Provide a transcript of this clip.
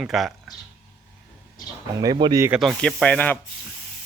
กะ หมองไหนบ่ดีก็ต้องเก็บไปนะครับ